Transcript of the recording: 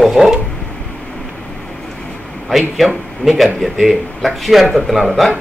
ஐக்கியம் நிகத்யதே. லட்சியார்த்தத்தினாலதான்.